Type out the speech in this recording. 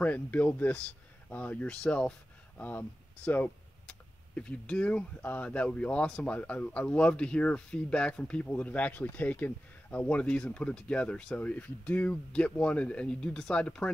Print and build this yourself. So if you do, that would be awesome. I love to hear feedback from people that have actually taken one of these and put it together. So if you do get one and you do decide to print